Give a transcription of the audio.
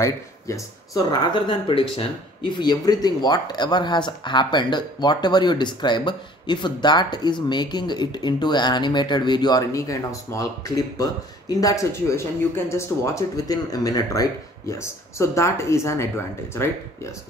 Right? Yes. So rather than prediction, if everything, whatever has happened, whatever you describe, if that is making it into an animated video or any kind of small clip, in that situation you can just watch it within a minute, right? Yes. So that is an advantage, right? Yes.